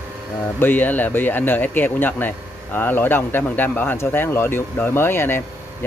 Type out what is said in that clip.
Bi là bi NSK của Nhật này, lõi đồng 100%, bảo hành 6 tháng, lõi đổi mới nha anh em.